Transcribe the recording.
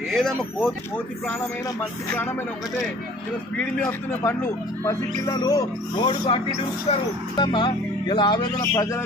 ఏదమ్మా కోతి ప్రాణమైన మనిషి ప్రాణమైన ఒకటే. ఇలా స్పీడ్ మీద వస్తున్న బండ్లు, పసిపిల్లలు రోడ్డుకు అటు ఇటు ఉరుకుతారు. అమ్మా, ఇలా ఆవేదన ప్రజల.